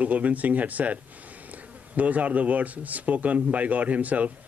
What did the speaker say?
Gobind Singh had said, those are the words spoken by God Himself.